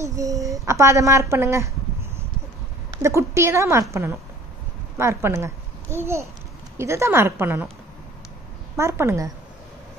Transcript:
இது. அப்போ அதை மார்க் பண்ணுங்க. இந்த குட்டியை தான் மார்க் பண்ணணும். மார்க் பண்ணுங்க. இது. இதை தான் மார்க் பண்ணணும். மார்க் பண்ணுங்க.